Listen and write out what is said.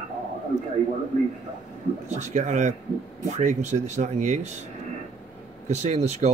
Let's just get on a frequency that's not in use. You can see in the scope.